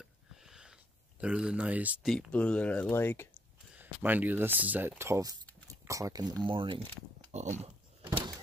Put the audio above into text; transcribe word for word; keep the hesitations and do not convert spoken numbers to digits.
They're the nice deep blue that I like. Mind you, this is at twelve o'clock in the morning. Um,